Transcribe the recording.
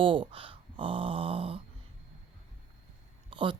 어,